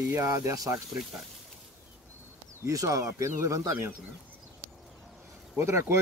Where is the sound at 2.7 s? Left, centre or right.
Right.